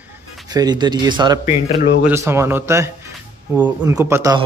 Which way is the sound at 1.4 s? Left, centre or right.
Left.